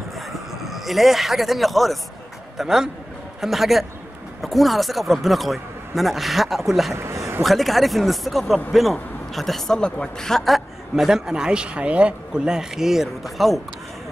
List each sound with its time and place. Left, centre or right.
0.7 s a man's voice: centre
6.9 s a sound: right
7.4 s speech: centre
9.8 s a man's voice: centre; by 12.5 s right
12.5 s speech: centre